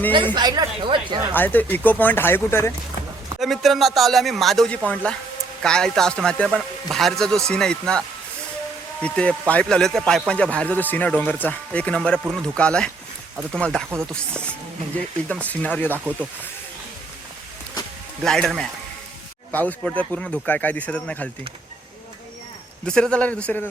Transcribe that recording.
आणि तो echo point आहे कुठं रे? तर मित्रांनो, आता आलो आम्ही माधवजी पॉईंटला. काय इथं असतं माहिती नाही, पण बाहेरचा जो सीन आहे इथना, इथे पाईप लावले, त्या पाईपांच्या बाहेरचा जो सीन आहे डोंगरचा, एक नंबर आहे. पूर्ण धुका आलाय. आता तुम्हाला दाखवतो तो म्हणजे एकदम सिनारिओ दाखवतो. Glider man. पाऊस पडतोय, पूर्ण धुका आहे, काय दिसतच नाही खालती. दुसरं चला रे, दुसरं.